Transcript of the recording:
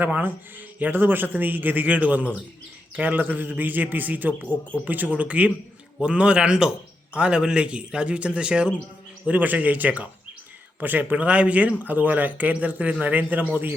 മാണ് ഇടതുപക്ഷത്തിന് ഈ ഗതികേട് വന്നത്. കേരളത്തിൽ ഒരു BJP seat ഒപ്പിച്ചു കൊടുക്കുകയും ഒന്നോ രണ്ടോ ആ ലെവലിലേക്ക് രാജീവ് ചന്ദ്രശേഖറും ഒരു പക്ഷേ ജയിച്ചേക്കാം. പക്ഷേ പിണറായി വിജയനും അതുപോലെ കേന്ദ്രത്തിൽ നരേന്ദ്രമോദിയും.